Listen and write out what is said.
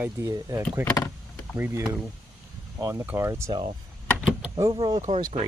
Idea, a quick review on the car itself. Overall, the car is great.